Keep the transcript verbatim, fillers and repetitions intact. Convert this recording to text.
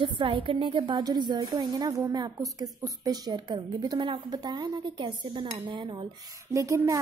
जब फ्राई करने के बाद जो रिजल्ट होंगे ना वो मैं आपको उसके उस पर शेयर करूँगी। अभी तो मैंने आपको बताया ना कि कैसे बनाना है एंड ऑल, लेकिन मैं।